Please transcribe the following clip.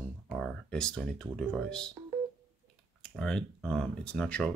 or S22 device. All right, it's natural.